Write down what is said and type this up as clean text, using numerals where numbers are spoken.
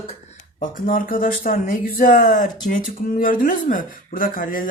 Bakın arkadaşlar, ne güzel. Kinetik kumu gördünüz mü? Burada kaleler.